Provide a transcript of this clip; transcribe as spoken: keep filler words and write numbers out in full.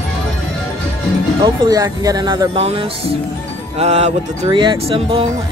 Hopefully I can get another bonus uh, with the three X symbol.